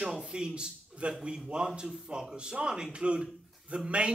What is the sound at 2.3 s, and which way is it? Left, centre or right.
Speech, right.